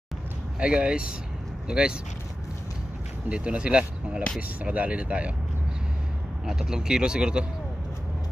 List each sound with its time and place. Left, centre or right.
0.6 s speech: right
3.3 s speech: right
6.4 s speech: centre